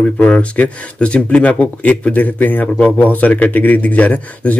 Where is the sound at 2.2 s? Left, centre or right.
Left.